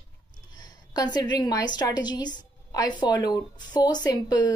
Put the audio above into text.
Considering my strategies, I followed four simple